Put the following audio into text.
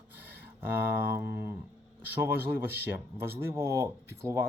Що важливо ще? Важливо піклуватися.